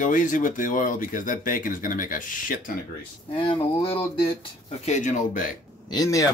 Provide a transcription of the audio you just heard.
Go easy with the oil because that bacon is going to make a shit ton of grease. And a little bit of Cajun Old Bay. In there,